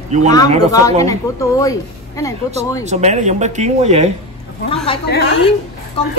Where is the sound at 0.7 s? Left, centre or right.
Centre.